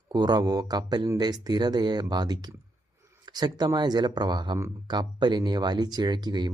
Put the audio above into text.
കുറവോ കപ്പലിന്റെ സ്ഥിരതയെ ബാധിക്കും. ശക്തമായ ജലപ്രവാഹം കപ്പലിനെ വലിച്ചിഴയ്ക്കുകയും.